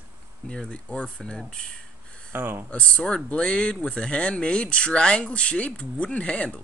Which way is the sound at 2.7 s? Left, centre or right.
Left.